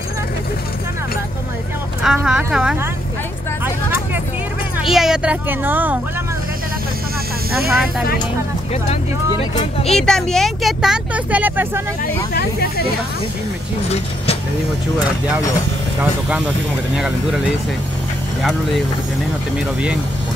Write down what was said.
Hay unas que sí funcionan, ¿va? Como decíamos. Ajá, cabal. Hay unas que sirven y hay otras que no. Por la madurez de la persona también. Ajá, también. ¿Qué tan Y también, ¿qué tanto esté la persona? La distancia sería. Chisme, chisme. Le dijo Chugar al diablo, estaba tocando así como que tenía calentura, le dice, diablo, le dijo, que tenés, no te miro bien.